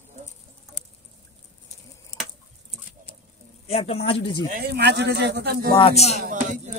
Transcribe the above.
একটা মাছ উঠেছে। এই মাছ উঠেছে, মাছ।